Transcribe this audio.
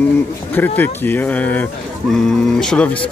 Krytyki środowisk.